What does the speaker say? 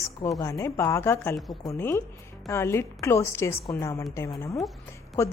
వేసుకోగానే బాగా కలుపుకొని lid close చేసుకున్నామంటే మనము.